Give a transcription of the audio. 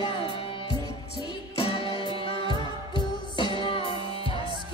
Pretty colored marbles, and I ask.